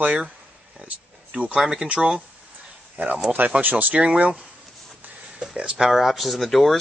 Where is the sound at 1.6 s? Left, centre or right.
Centre.